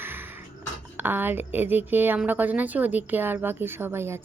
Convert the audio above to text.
আর এদিকে আমরা কজন আছি, ওদিকে আর বাকি সবাই আছে।